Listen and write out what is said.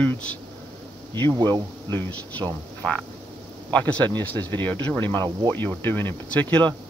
Foods, you will lose some fat. Like I said in yesterday's video, it doesn't really matter what you're doing in particular.